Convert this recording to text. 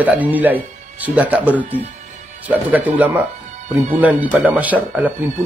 Tak dinilai, sudah tak bererti. Sebab tu kata ulama, perhimpunan di Padang Mahsyar adalah perhimpunan.